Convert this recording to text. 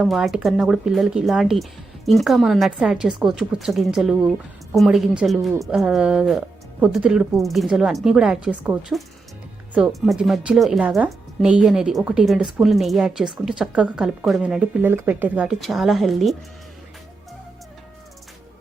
వాటికన్నా కూడా పిల్లలకి ఇలాంటి ఇంకా మనం నట్స్ యాడ్ చేసుకోవచ్చు. పుచ్చగింజలు, గుమ్మడి గింజలు, పొద్దుతిరుగుడు పువ్వు గింజలు అన్నీ కూడా యాడ్ చేసుకోవచ్చు. సో మధ్య మధ్యలో ఇలాగా నెయ్యి అనేది 1-2 స్పూన్లు నెయ్యి యాడ్ చేసుకుంటే చక్కగా కలుపుకోవడమేనండి. పిల్లలకి పెట్టేది కాబట్టి చాలా హెల్దీ.